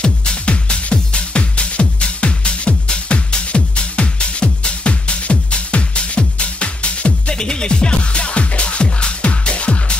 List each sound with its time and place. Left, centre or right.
0.0 s music: left